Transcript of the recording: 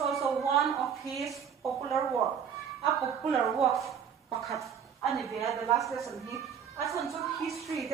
Also one of his popular work, a popular work pakhat ani ve The Last Lesson hi. A chhan chu history.